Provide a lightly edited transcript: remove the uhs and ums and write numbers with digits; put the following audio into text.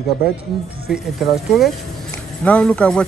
Gigabyte in free internal storage. Now look at what.